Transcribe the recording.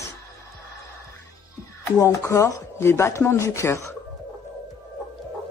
Ou encore les battements du cœur.